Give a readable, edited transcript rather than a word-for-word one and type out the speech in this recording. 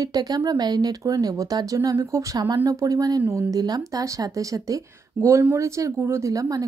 পনিরটাকে আমরা ম্যারিনেট করে নেব। তার জন্য আমি খুব সামান্য পরিমাণে নুন দিলাম, তার সাথে সাথে গোলমরিচের গুঁড়ো দিলাম, মানে।